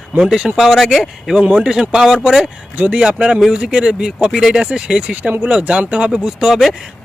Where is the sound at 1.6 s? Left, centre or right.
Centre.